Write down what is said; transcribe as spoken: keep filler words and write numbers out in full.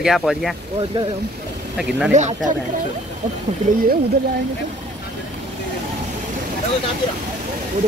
गया, पहुंच गया। पहुंच गए हम। गिरना नहीं मांगता है। अब रही है, उधर जाएंगे तो।